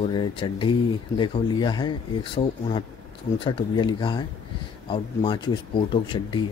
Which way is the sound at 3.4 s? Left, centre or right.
Centre.